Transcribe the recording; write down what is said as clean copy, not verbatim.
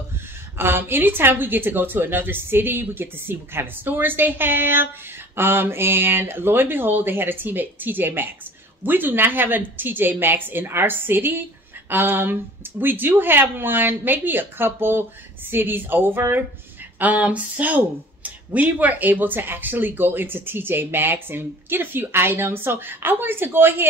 Anytime we get to go to another city, we get to see what kind of stores they have. And lo and behold, they had a TJ Maxx. We do not have a TJ Maxx in our city. We do have one, maybe a couple cities over. So we were able to actually go into TJ Maxx and get a few items. So I wanted to go ahead.